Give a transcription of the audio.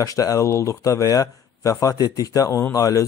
Yaşda əlil olduqda və ya vəfat etdikdə onun ailə.